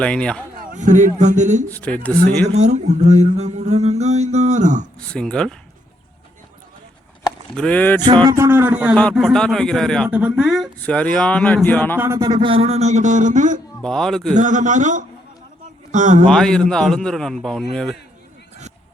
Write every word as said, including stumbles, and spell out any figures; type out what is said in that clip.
லைனியா. Free பந்தில் straight திசையில். மாறும். ஒன்றா, இரண்டா, மூன்றா, நான்கா, ஐந்தா, ஆறா? Single. Great shot. சிறப்பான ஒரு அடியா. பட்டார் பட்டார்னு வைக்கிறாரியா. பந்து. சரியான அடி. ஆனா சிறப்பான தடுப்பு அருணா கிட்ட இருந்து. பாலுக்கு என்னவாக மாறும்? ஆ, வாய் இருந்தா அழுந்துரு நண்பா உண்மையாவே.